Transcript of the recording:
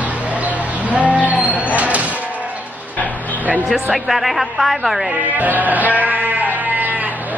And just like that, I have 5 already.